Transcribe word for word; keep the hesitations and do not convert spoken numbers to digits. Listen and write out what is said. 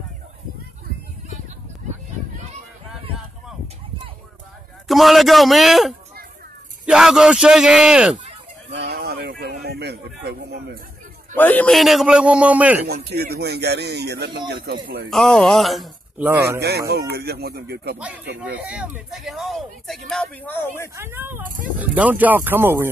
Come on, let go, man. Y'all go shake hands. Nah, they gonna play one more minute. They play one more minute. What do you mean they gonna play one more minute? They want the kids who ain't got in yet. Let them get a couple plays. Oh, all right. Lord. Game, game over with. They just want them to get a couple, couple reps in. Take it home. You take your mouthpiece home with you. I know. Don't y'all come over here.